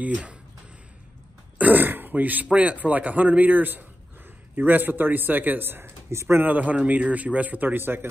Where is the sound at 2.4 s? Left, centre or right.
Right.